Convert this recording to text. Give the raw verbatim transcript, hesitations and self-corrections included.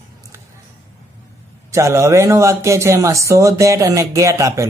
ચાલો, હવે એનું વાક્ય છે, એમાં સો that અને ગેટ આપેલું.